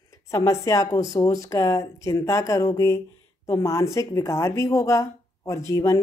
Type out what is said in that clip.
समस्या को सोचकर चिंता करोगे तो मानसिक विकार भी होगा और जीवन।